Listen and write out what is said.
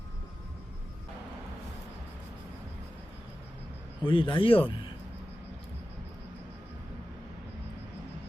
우리 라이언.